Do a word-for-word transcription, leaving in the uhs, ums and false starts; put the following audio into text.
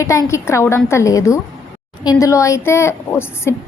టైంకి క్రౌడ్ అంతా లేదు. ఇందులో అయితే.